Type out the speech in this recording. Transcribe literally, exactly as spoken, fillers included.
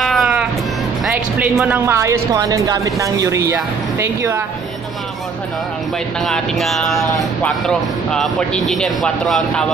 Na-explain mo ng maayos kung anong gamit ng urea. Thank you ha. Ayan na mga kosa, no? Ang bait ng ating uh, four, uh, Port Engineer, four ang tawag.